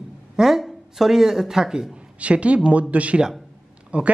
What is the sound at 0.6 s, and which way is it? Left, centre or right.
Speech, centre.